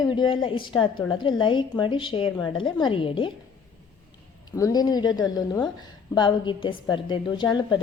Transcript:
Video ಎಲ್ಲ ಇಷ್ಟ ಆತೊಳಾದರೆ like ಮಾಡಿ, ಶೇರ್ ಮಾಡಲೇ ಮರೆಯಡಿ. ಮುಂದಿನ ವಿಡಿಯೋದಲ್ಲೂ ಭಾವಗೀತೆ ಸ್ಪರ್ಧೆದು, ಜಾನಪದ.